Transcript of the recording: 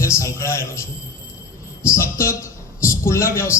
સંકળાયેલો છું. સતત સ્કૂલના વ્યવસાય.